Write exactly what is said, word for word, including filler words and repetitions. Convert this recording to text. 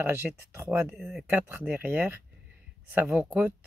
J'ai trois, quatre derrière. Ça vous coûte.